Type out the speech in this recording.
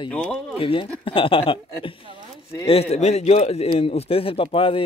No. Qué bien. Sí, mire, usted es el papá de...